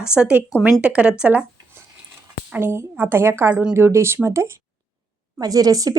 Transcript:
हसत एक कमेंट करत चला. आणि आता ह्या काढून घेऊ डिशमध्ये. माझी रेसिपी.